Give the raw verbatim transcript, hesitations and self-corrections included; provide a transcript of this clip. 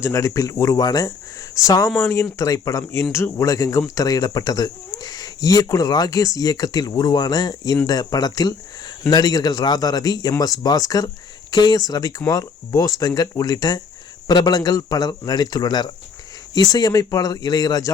நடிப்பில் உருவான சாமானியன் திரைப்படம் இன்று உலகெங்கும் திரையிடப்பட்டது. இயக்குனர் ராகேஷ் இயக்கத்தில் உருவான இந்த படத்தில் நடிகர்கள் Radharavi, M S Bhaskar, K S Ravikumar, Bose Venkat உள்ளிட்ட பிரபலங்கள் பலர் நடித்துள்ளனர். இசையமைப்பாளர் இளையராஜா.